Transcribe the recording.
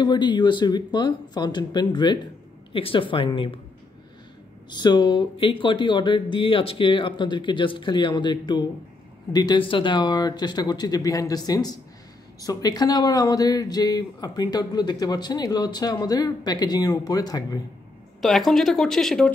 USA Ritma fountain pen red extra fine nib. So এই কটি order দিয়ে আজকে আপনাদেরকে জাস্ট খালি আমাদের একটু ডিটেলসটা দেওয়ার চেষ্টা করছি যে behind the scenes. So এখানে আবার আমাদের যে প্রিন্ট আউটগুলো দেখতে পাচ্ছেন, এগুলো হচ্ছে আমাদের প্যাকেজিংয়ের উপরে থাকবে। তো এখন যেটা করছি সেটা হচ্ছে